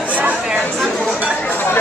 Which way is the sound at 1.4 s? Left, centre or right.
Left.